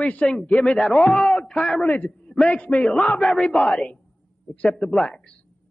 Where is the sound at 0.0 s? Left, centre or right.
Centre.